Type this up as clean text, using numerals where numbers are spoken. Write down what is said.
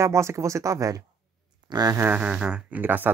Mostra que você tá velho. Engraçado.